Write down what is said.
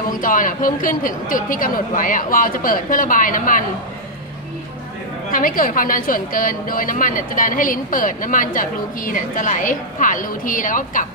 วงจรเพิ่มขึ้นถึงจุดที่กำหนดไว้วาล์วจะเปิดเพื่อระบายน้ำมัน ทำให้เกิดความดันส่วนเกิน โดยน้ำมันจะดันให้ลิ้นเปิดน้ำมันจากรู P เนี่ยจะไหลผ่านรู T แล้วก็กลับ